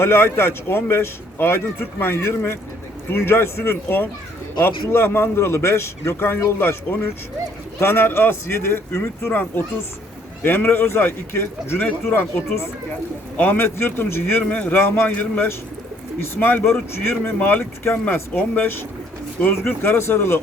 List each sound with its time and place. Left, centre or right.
0.0 s a man's voice: left